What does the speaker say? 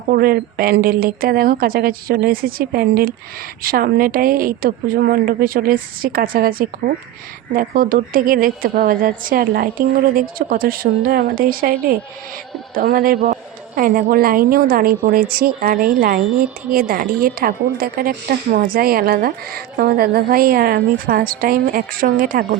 ঠাকুরের প্যান্ডেল দেখতে। দেখো কাছাকাছি চলে এসেছি, প্যান্ডেল সামনেটাই এই তো পুজো মণ্ডপে চলে এসেছি কাছাকাছি খুব। দেখো দূর থেকে দেখতে পাওয়া যাচ্ছে। আর লাইটিংগুলো দেখছো কত সুন্দর আমাদের এই সাইডে। তো আমাদের এই দেখো লাইনেও দাঁড়িয়ে পড়েছি। আর এই লাইনে থেকে দাঁড়িয়ে ঠাকুর দেখার একটা মজাই আলাদা। তোমার দাদাভাই আর আমি ফার্স্ট টাইম একসঙ্গে ঠাকুর।